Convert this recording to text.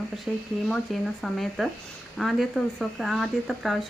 പക്ഷേ ഈ കീമോ ചെയ്യുന്ന സമയത്ത് ആദ്യത്തെ ദിവസമൊക്കെ, ആദ്യത്തെ പ്രാവശ്യം.